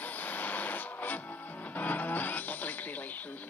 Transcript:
Public relations.